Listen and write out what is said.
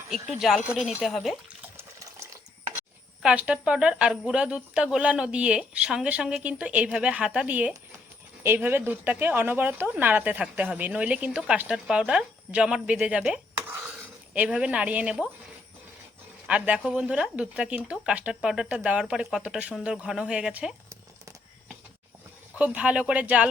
একটু জাল করে নিতে হবে। কাস্টার্ড পাউডার আর গুঁড়া দুধটা গোলানো দিয়ে সঙ্গে সঙ্গে কিন্তু এইভাবে হাতা দিয়ে এইভাবে দুধটাকে অনবরত নাড়াতে থাকতে হবে, নইলে কিন্তু কাস্টার্ড পাউডার জমাট বেঁধে যাবে। এইভাবে নাড়িয়ে নেব। আর দেখো বন্ধুরা, দুধটা কিন্তু কাস্টার্ড পাউডারটা দেওয়ার পরে কতটা সুন্দর ঘন হয়ে গেছে। খুব ভালো করে জাল।